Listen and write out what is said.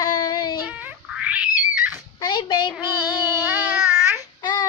Hi, baby.